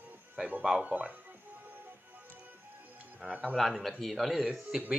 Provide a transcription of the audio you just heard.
ใส่เบาๆก่อน ตั้งเวลา1 นาที ตอนนี้เหลือ10 วิ